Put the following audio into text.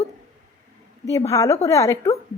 দিয়ে ভালো করে আরেকটু।